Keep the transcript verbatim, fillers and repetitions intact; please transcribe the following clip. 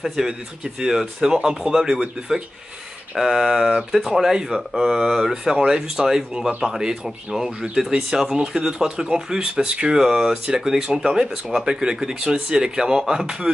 En fait, il y avait des trucs qui étaient euh, totalement improbables et what the fuck. Euh, peut-être en live, euh, le faire en live, juste un live où on va parler tranquillement, où je vais peut-être réussir à vous montrer deux trois trucs en plus, parce que euh, si la connexion le permet, parce qu'on rappelle que la connexion ici elle est clairement un peu.